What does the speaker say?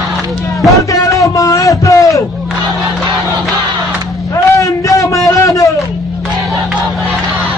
Porque los maestros. Vendió Melanio.